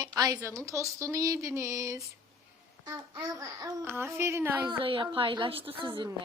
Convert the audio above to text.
Ayza'nın tostunu yediniz. Aferin Ayza'ya, paylaştı sizinle.